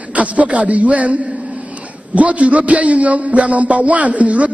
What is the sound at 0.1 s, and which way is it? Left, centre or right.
A man's voice, right.